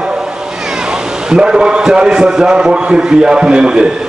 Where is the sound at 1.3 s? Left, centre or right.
Centre.